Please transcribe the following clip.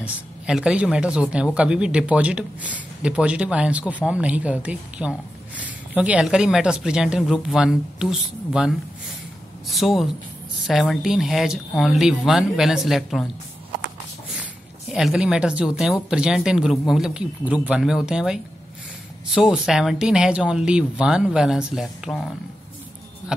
Alkali जो metals होते हैं वो कभी भी डिपॉजिटिव आयंस को फॉर्म नहीं करते। क्यों? क्योंकि alkali metals present in group 1 to 1, so 17 has only one valence electron. Alkali metals जो होते हैं वो present in group, मतलब कि ग्रुप 1 में होते हैं भाई। So 17 has only one valence electron.